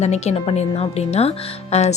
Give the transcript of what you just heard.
அன்னைக்கு என்ன பண்ணியிருந்தோம் அப்படின்னா,